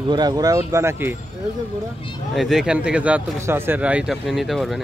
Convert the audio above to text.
ঘোড়া ঘোড়া উঠবা নাকি? এই যে এখান থেকে যা কিছু আছে রাইট আপনি নিতে পারবেন।